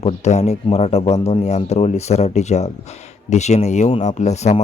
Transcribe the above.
पडतंय. अनेक मराठा बांधवांनी आंतरवली सराटीच्या दिशेने येऊन आपल्या समाज.